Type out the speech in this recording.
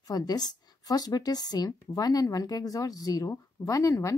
For this, first bit is same, 1 and 1 ka XOR 0, 1 and 1.